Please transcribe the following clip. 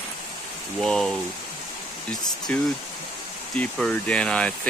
Whoa, it's too deeper than I think.